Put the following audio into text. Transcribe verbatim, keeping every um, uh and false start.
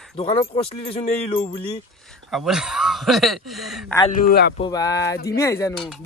দোকানত কচলি দেচোন এই লওঁ বুলি। হ'ব দে, আলু আপো বা ডিমে আহি জানো।